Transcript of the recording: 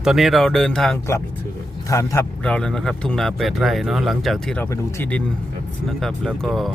ตอนนี้เราเดินทางกลับ ฐานทัพเราแล้วนะครับ ทุ่งนา8ไร่เนาะหลังจากที่เราไปดูที่ดิน นะครับ แล้วก็